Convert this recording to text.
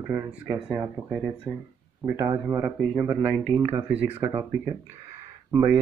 Students, कैसे हैं आप लोग? खैरियत से हैं? बेटा आज हमारा पेज नंबर 19 का फ़िज़िक्स का टॉपिक है।